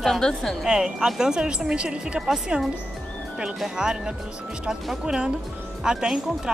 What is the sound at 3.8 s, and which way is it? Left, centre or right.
Speech, centre.